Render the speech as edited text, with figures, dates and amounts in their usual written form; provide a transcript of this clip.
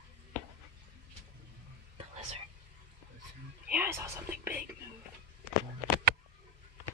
The lizard. Yeah, I saw something big move.